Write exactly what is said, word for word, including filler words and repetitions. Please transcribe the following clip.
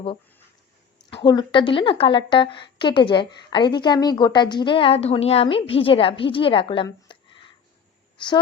হলুদটা দিলে না কালারটা কেটে যায়। আর এদিকে আমি গোটা জিরে আর ধনিয়া আমি ভিজে ভিজিয়ে রাখলাম। সো।